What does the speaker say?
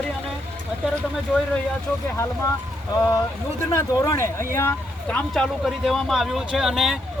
અને અત્યારે તમે જોઈ રહ્યા છો કે હાલમાં યુદ્ધના ધોરણે અહીંયા કામ ચાલુ કરી દેવામાં આવ્યું છે અને